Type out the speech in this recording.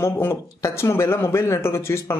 உங்கள் டச் மொபைலில் mobile நெட்ஒர்க்கை choose பண்ண.